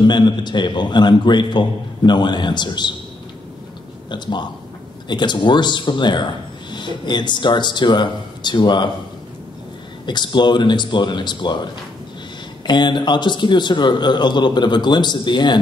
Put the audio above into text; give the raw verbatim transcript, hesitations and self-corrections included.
Men at the table, and I'm grateful no one answers. That's Mom. It gets worse from there. It starts to, uh, to uh, explode and explode and explode. And I'll just give you a sort of a, a little bit of a glimpse at the end.